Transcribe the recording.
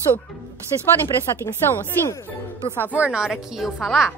Vocês podem prestar atenção, assim? Por favor, na hora que eu falar?